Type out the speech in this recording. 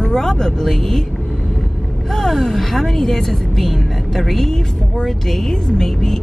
Probably, how many days has it been? 3-4 days, maybe